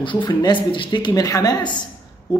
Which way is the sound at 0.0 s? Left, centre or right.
Left.